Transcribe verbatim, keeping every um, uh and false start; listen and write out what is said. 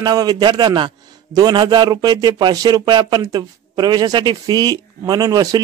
व विद्यार्थ्यांना दोन हजार रुपये ते पाचशे रुपयापर्यंत प्रवेशासाठी फी म्हणून वसुली.